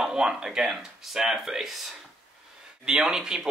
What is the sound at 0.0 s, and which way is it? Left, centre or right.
Speech, centre.